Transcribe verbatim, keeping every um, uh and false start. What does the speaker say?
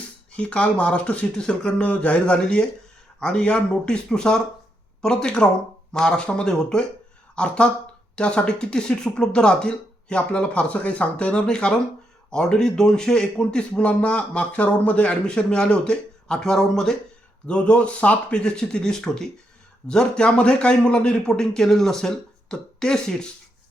ही काल Maharashtra C E T सेलकडनं जाहीर झालेली आहे आणि या नोटीसनुसार परत एक राऊंड महाराष्ट्रामध्ये होतो आहे. अर्थात त्यासाठी किती सीट्स उपलब्ध राहतील हे आपल्याला फारसं काही सांगता येणार नाही, कारण ऑलरेडी दोनशे एकोणतीस मुलांना मागच्या राऊंडमध्ये ॲडमिशन मिळाले होते. आठव्या राऊंडमध्ये जवळजवळ सात पेजेसची ती लिस्ट होती. जर त्यामध्ये काही मुलांनी रिपोर्टिंग केलेलं नसेल तर ते सीट्स.